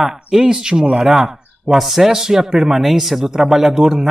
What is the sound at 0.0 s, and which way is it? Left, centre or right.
A man's voice, centre.